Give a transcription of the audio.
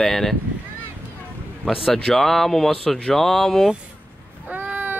Bene. Massaggiamo, massaggiamo.